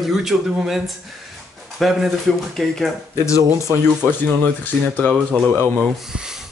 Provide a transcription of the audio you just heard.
Joetje op dit moment. We hebben net een film gekeken. Dit is de hond van Joef, als je die nog nooit gezien hebt trouwens. Hallo Elmo.